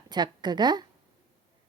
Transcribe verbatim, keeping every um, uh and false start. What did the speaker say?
చక్కగా.